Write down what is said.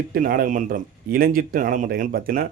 நாடகமன்றம், இளஞ்சிட்டு நாடகமன்றம் எங்கன்னு பார்த்தீங்கன்னா.